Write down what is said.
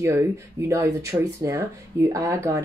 You know the truth now. You are guided.